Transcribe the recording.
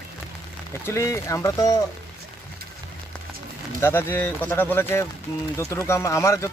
Actually আমরা তো দাদা যে কথাটা বলেছে, যতটুকু আমার।